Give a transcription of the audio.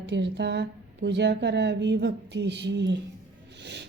तीर्था पूजा करावी भक्तीशी.